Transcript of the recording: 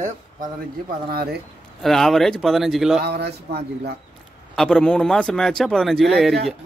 15, 16. அது average 15 kilo. Average 5 kilo. அப்புறம் 3 மாதம் மேட்சா 15 கிலோ ஏறிக்கு.